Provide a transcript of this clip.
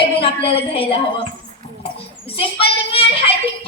गुण आपल्याला घ्यायला हवं. Simple living and high thinking.